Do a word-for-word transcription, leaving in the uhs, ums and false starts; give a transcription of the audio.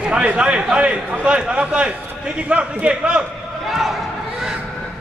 Davíð, Davíð, Davíð, aftur, Davíð, aftur. Tiki klár, Tiki klár.